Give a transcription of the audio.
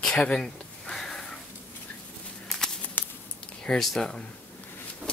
Kevin, here's the.